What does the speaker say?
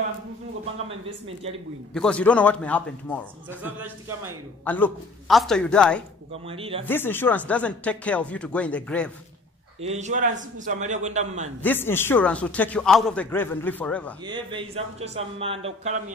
Mfunika kupanga ma investment yali bwino. Because you don't know what may happen tomorrow. Simzaziwa vizachitika mailo. And look, after you die, Ukamwalira, this insurance doesn't take care of you to go in the grave. Insurance kusamalira kwenda mmanda. This insurance will take you out of the grave and live forever. Yeve izakuchosa mmanda kukhala.